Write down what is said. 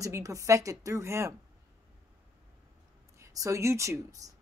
To be perfected through him. So you choose.